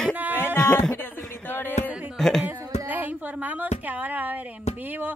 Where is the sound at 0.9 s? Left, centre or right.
Left.